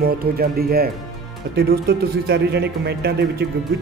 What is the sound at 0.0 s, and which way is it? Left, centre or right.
Speech, right.